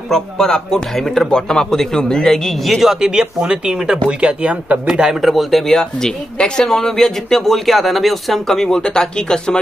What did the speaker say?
Proper आपको 2.5 metre bottom आपको देखने को मिल जाएगी। ये जो आती है भैया 2.75 मीटर बोल के आती है, हम तब भी 2.5 मीटर बोलते हैं भैया जी। टेक्सटाइल मॉल में भैया जितने बोल के आता है ना भैया उससे हम कम ही बोलते हैं, ताकि कस्टमर।